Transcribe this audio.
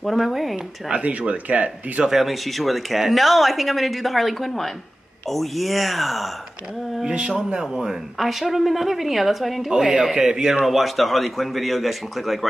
What am I wearing tonight? I think you should wear the cat. D-Cell family, she should wear the cat. No, I think I'm going to do the Harley Quinn one. Oh, yeah. Duh. You didn't show them that one. I showed them another video. That's why I didn't do it. Oh, yeah, okay. If you guys want to watch the Harley Quinn video, you guys can click like right